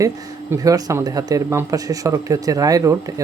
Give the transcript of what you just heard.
Viewers, আমাদের হাতের বাম পাশের সড়কটি হচ্ছে রায় রোড।